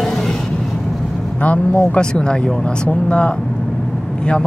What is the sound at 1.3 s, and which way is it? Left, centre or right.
Speech, left.